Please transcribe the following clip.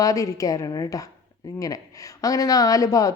പോവാതിരിക്കാനാണ് കേട്ടോ. ഇങ്ങനെ അങ്ങനെ നാല് ഭാഗത്തും.